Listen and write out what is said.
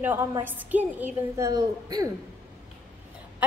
On my skin, even though I